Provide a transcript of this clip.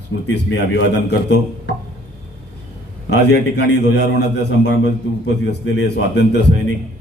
स्मृतीस मी अभिवादन करतो. आज या ठिकाणी ध्वजारोहणाच्या समारंभात उपस्थित असलेले स्वातंत्र्य सैनिक.